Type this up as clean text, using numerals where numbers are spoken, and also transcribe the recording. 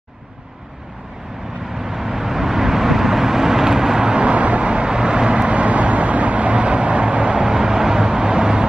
(no speech)